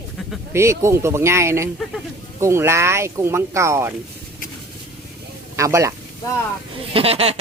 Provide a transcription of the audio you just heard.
พี่กุ้งตัวบักใหญ่นะ กุ้งลาย กุ้งมังกร เอาบ่ล่ะ บ่